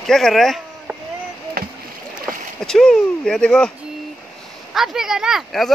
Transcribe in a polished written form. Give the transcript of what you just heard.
क्या कर रहा है? अच्छू, यहाँ देखो। आप ना। यहाँ।